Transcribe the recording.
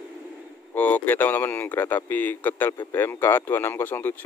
Oke teman-teman, kereta api Ketel BBM KA 2607.